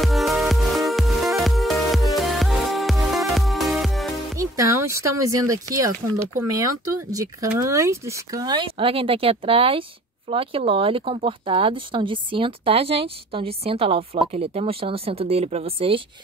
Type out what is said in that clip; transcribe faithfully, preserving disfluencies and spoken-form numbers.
Então, estamos indo aqui, ó, com um documento de cães, dos cães. Olha quem tá aqui atrás. Flock e Loli comportados, estão de cinto, tá, gente? Estão de cinto, olha lá o Flock ali, até mostrando o cinto dele pra vocês.